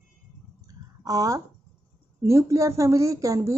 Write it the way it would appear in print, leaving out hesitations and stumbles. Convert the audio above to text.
A nuclear family can be